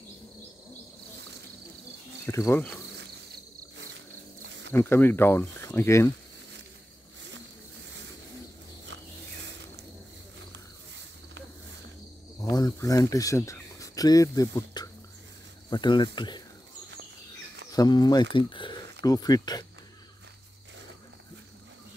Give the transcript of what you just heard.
Beautiful. I'm coming down again. All plantation straight they put betel nut tree. Some I think 2 feet.